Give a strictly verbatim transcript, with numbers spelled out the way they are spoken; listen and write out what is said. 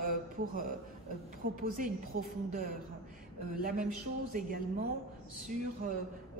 Pour proposer une profondeur. La même chose également sur